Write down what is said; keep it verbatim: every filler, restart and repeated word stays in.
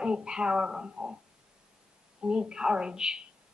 Need power, Rumpel. You need courage.